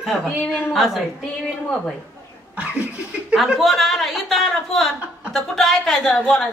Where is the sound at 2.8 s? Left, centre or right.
Centre.